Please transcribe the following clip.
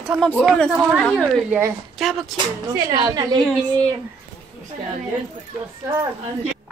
Tamam, sonra sonra. Var ya öyle. Gel bakayım. Selamünaleyküm. Hoş geldin.